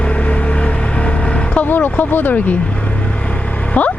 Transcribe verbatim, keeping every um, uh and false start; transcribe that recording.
커브로 커브 돌기. 어?